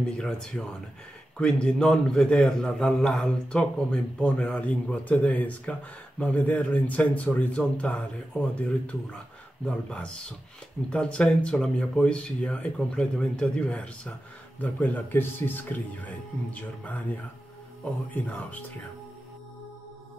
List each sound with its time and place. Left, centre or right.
0.0 s speech: centre
3.1 s speech: centre
3.9 s speech: left
14.6 s speech: left